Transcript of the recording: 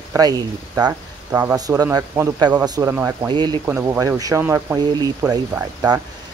pra ele, tá? Então a vassoura não é, quando eu pego a vassoura não é com ele, quando eu vou varrer o chão não é com ele e por aí vai, tá?